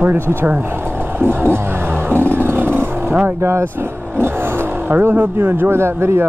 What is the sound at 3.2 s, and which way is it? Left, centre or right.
Speech, right.